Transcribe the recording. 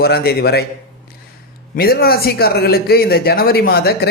1ஆம் தேதி வரை. மிதுன ராசிக்காரர்களுக்கு இந்த ஜனவரி மாத